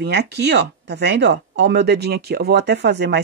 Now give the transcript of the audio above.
Vim aqui, ó, tá vendo, ó? Ó o meu dedinho aqui, eu vou até fazer mais.